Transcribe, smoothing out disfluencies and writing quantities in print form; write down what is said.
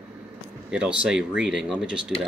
It'll say reading. Let me just do that.